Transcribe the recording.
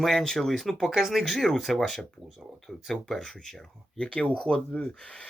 Зменшились. Ну, показник жиру — це ваше пузо. От, це в першу чергу. Яке уход.